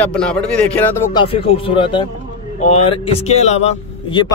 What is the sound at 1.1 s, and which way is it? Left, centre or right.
Speech, centre.